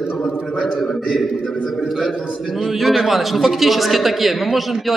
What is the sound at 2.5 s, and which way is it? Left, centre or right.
A man's voice, centre.